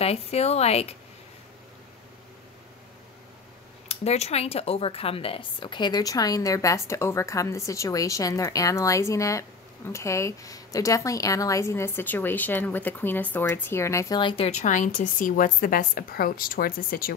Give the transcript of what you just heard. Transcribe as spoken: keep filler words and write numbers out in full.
I feel like they're trying to overcome this, okay? They're trying their best to overcome the situation. They're analyzing it, okay? They're definitely analyzing this situation with the Queen of Swords here, and I feel like they're trying to see what's the best approach towards the situation.